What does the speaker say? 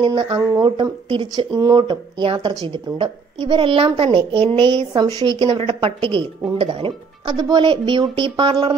നിന്ന് അങ്ങോട്ടും തിരിച്ച് ഇങ്ങോട്ടും യാത്ര ചെയ്തിട്ടുണ്ട്. ഇവരെല്ലാം തന്നെ NIA സംശയിക്കുന്നവരുടെ പട്ടികയിൽ ഉണ്ട് താനും. അതുപോലെ ബ്യൂട്ടി പാർലർ.